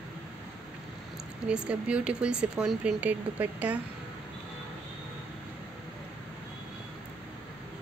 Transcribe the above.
और इसका beautiful chiffon printed दुपट्टा।